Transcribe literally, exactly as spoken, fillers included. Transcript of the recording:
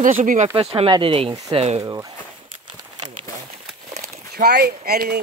This will be my first time editing, so... Oh my gosh. Try editing.